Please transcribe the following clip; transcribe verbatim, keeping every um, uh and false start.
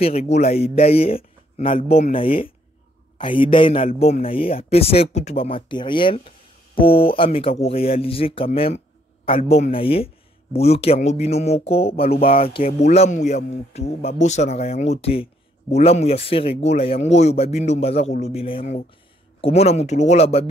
Ferre Gola aida ye na album na ye, aida ye na album na ye, apesa ye kutu bamatériel mpo ameka koréaliser quand même album na ye. Boyoki yango bino moko, balobaka ke bolamu ya mutu babosanaka yango te. Bolamu ya Ferre Gola yango oyo Babi Ndombe aza kolobela yango. Komona mutu lokola Babi.